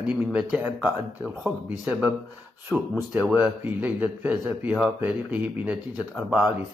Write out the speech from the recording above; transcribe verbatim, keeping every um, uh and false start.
من متاعب قائد الخضر بسبب سوء مستواه في ليلة فاز فيها فريقه بنتيجة أربعة.